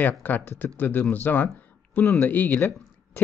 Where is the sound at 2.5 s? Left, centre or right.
Left.